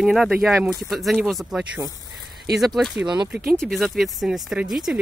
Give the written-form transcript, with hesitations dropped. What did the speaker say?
Не надо, я ему типа за него заплачу. И заплатила. Но прикиньте, безответственность родителей.